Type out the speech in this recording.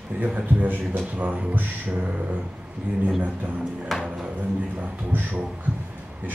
Élhető Erzsébetváros, G. Németh Dániel, vendéglátósok és